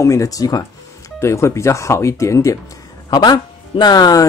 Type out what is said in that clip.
面的几款，对，会比较好一点点，好吧？那。